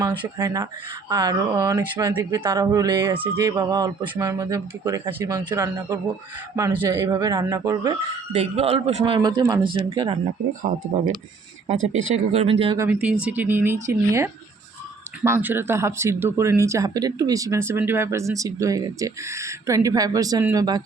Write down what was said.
মাংস খায় না। আর অনেক সময় দেখবে তাড়াহুড়ো লেগে গেছে যে বাবা অল্প সময়ের মধ্যে কী করে খাসির মাংস রান্না করব। মানুষ এভাবে রান্না করবে, দেখবে অল্প সময়ের মধ্যে মানুষজনকে রান্না করে খাওয়াতে পারবে। আচ্ছা, প্রেশার কুকার যাই হোক আমি 3 সিটি নিয়ে নিয়েছি, নিয়ে মাংসটা তো হাফ সিদ্ধ করে নিয়েছি, হাফের একটু বেশি, মানে 75% সিদ্ধ হয়ে গেছে, 25% বাকি।